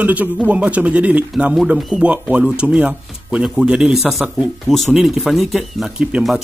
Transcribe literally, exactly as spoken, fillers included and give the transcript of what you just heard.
Ndicho kikubwa ambacho amejadili na muda mkubwa waliotumia kwenye kujadili sasa kuhusu nini kifanyike na kipi ambacho.